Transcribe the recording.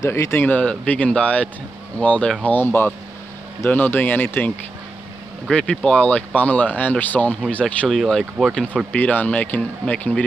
They're eating the vegan diet while they're home, but they're not doing anything. Great people are like Pamela Anderson, who is actually like working for PETA and making videos.